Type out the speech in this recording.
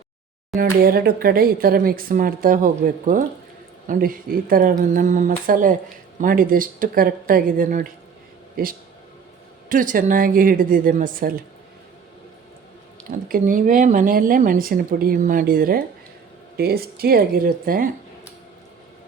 ನೋಡಿ, ಎರಡು ಕಡೆ ಈ ಥರ ಮಿಕ್ಸ್ ಮಾಡ್ತಾ ಹೋಗಬೇಕು. ನೋಡಿ, ಈ ಥರ ನಮ್ಮ ಮಸಾಲೆ ಮಾಡಿದ್ದು ಎಷ್ಟು ಕರೆಕ್ಟಾಗಿದೆ ನೋಡಿ, ಎಷ್ಟು ಚೆನ್ನಾಗಿ ಹಿಡಿದಿದೆ ಮಸಾಲೆ. ಅದಕ್ಕೆ ನೀವೇ ಮನೆಯಲ್ಲೇ ಮೆಣಸಿನ ಪುಡಿ ಮಾಡಿದರೆ ಟೇಸ್ಟಿಯಾಗಿರುತ್ತೆ.